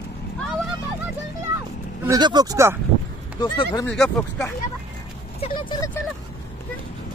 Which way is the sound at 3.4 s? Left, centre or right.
Centre.